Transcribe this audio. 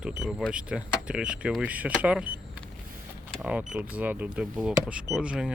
Тут ви бачите трішки вище шар, а отут ззаду, де було пошкодження.